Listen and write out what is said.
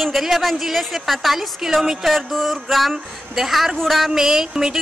गरियाबंद जिले से 45 किलोमीटर दूर ग्राम देहारगुड़ा में मिडिल।